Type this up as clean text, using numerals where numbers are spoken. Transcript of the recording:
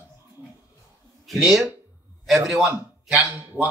Clear? Everyone can.